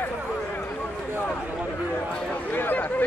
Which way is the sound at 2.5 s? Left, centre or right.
Left.